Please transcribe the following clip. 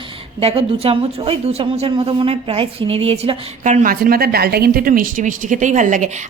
দেখো 2 চামচ, ওই 2 চামচের মতো মনে হয় প্রায় চিনি দিয়েছিল, কারণ মাছের মাথার ডালটা কিন্তু একটু মিষ্টি মিষ্টি খেতেই ভালো লাগে।